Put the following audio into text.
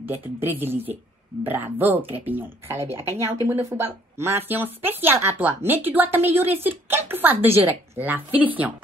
D'être brésilisé. Bravo Crépignon. Xale bi ak a ñaaw te mën a fubal. Mention spéciale à toi, mais tu dois t'améliorer sur quelques phases de jeu rek. La finition.